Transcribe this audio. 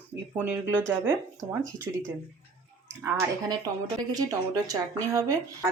এই পনিরগুলো যাবে তোমার খিচুড়িতে। আর এখানে টমেটো রেখেছি, টমেটোর চাটনি হবে।